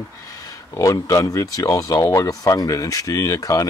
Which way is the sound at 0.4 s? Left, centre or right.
Left.